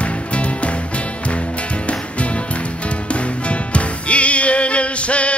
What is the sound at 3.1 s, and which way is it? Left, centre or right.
Music, left.